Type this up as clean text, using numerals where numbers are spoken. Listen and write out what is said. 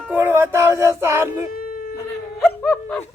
કોણ બતાવશે સારને?